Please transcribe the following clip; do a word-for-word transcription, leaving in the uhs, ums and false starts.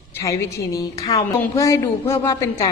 ใช้วิธีนี้ข้าวลงเพื่อให้ดูเพื่อว่าเป็นการ